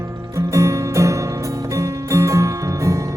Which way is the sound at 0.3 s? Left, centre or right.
Right.